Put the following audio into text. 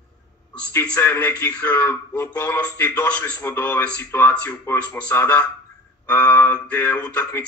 Sticajem nekih okolnosti došli smo do ove situacije u kojoj smo sada, gde utakmice